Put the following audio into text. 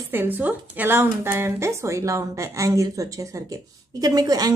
తెలుసు ఎలా ఉంటాయంటే, సో ఇలా ఉంటాయి యాంగిల్స్ వచ్చేసరికి. ఇక్కడ మీకు.